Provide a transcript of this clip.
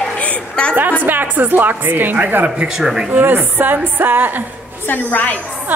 That's Max's lock screen. Hey, I got a picture of a unicorn. The sunset. Sunrise.